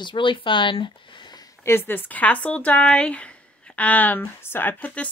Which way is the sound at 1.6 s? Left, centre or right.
Left.